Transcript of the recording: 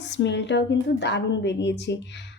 স্মেলটাও কিন্তু দারুণ বেরিয়েছে।